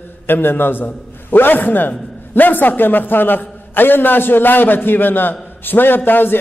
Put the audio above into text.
من النظر. وأخنم لم سقي مختانخ أي الناس لا يبتيبنا شمية بتازي.